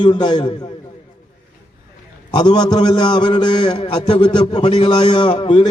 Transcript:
ഉണ്ടായിരുന്നു. അതുമാത്രമല്ല, അവരുടെ അറ്റകുറ്റപ്പണികളായ വീട്.